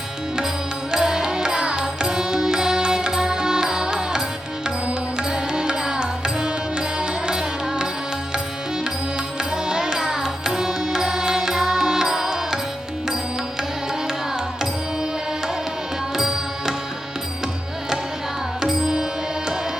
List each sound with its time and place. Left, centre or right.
0.9 s music: right
5.3 s music: right
9.4 s music: right
16.1 s music: centre
18.6 s music: centre